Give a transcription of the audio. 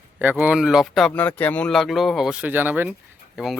এখন লফটটা আপনারা কেমন লাগলো অবশ্যই জানাবেন এবং।